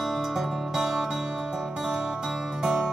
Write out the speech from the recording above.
(no speech)